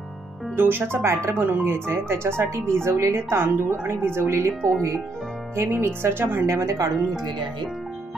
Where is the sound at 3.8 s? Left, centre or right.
Right.